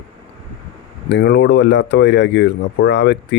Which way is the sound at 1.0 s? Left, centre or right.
Left.